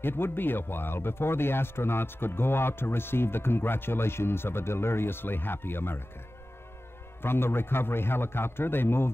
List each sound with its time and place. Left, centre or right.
0.0 s speech: left
7.2 s speech: left